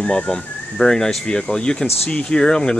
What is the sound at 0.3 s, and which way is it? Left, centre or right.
Speech, centre.